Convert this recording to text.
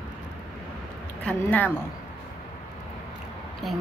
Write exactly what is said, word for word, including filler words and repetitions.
감나무.